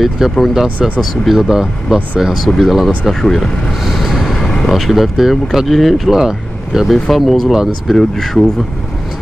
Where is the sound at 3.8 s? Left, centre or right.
Centre.